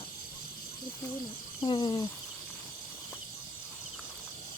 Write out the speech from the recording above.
ไม่พูดนะ เออ